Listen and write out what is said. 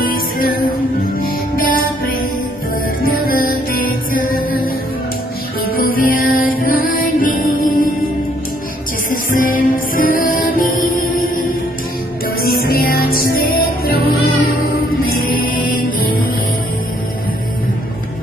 Искам да превърна в деца и повярвай ми, че съвсем сами този свят ще промени.